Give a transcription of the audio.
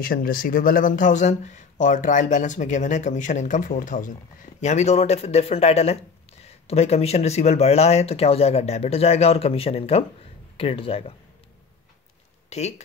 Receivable है 1000 और trial balance में गिवन है कमीशन इनकम 4000। यहाँ भी दोनों डिफरेंट टाइटल हैं, तो भाई कमीशन रिसीवेबल बढ़ रहा है तो क्या हो जाएगा, डेबिट हो जाएगा और commission income credit हो जाएगा, ठीक।